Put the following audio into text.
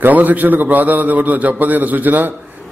క్రమశిక్షణకు ప్రాధాన్యత ఇవ్వడం చెప్పదగిన సూచన.